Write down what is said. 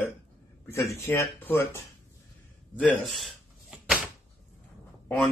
Because you can't put this on.